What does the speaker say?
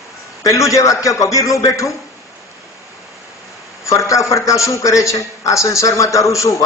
પેલું જે વાક્ય કબીરનું બેઠું, ફરતા ફરતા શું કરે છે આ સંસારમાં, તારું શું?